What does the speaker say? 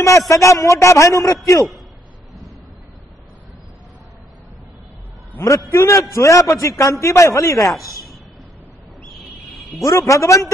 સગા મોટા ભાઈનું મૃત્યુ. મૃત્યુને જોયા પછી કાંતિભાઈ હલી ગયા. ગુરુ ભગવંત.